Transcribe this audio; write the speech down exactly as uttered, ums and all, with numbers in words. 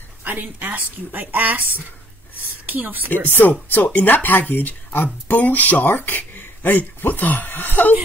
I didn't ask you. I asked King of Slurp. So, so in that package, a bone shark. Hey, what the hell?